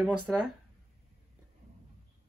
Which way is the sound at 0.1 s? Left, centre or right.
Right.